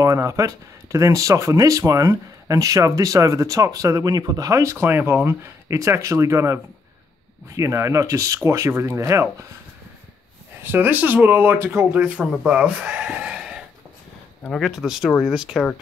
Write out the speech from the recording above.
Line up it to then soften this one and shove this over the top so that when you put the hose clamp on, it's actually going to, you know, not just squash everything to hell. So this is what I like to call death from above. And I'll get to the story of this character.